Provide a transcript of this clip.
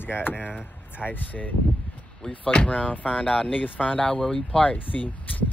Goddamn type shit. We fuck around, find out, niggas find out where we park. See,